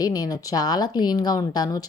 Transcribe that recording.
నేను చాలా క్లీన్గా ఉంటాను.